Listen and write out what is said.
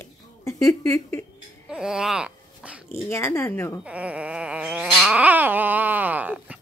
嫌なの。